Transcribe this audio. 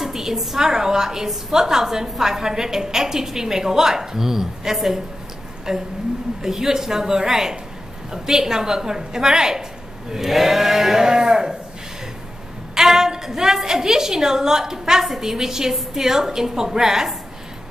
In Sarawak is 4,583 megawatt. That's a huge number, right? A big number, am I right? Yes. And there's additional load capacity which is still in progress.